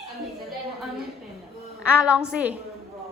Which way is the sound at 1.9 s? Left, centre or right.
Centre.